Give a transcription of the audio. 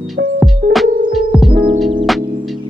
(no speech)